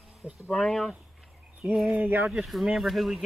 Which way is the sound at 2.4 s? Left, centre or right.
Centre.